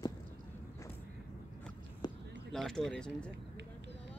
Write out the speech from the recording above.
Last over है से।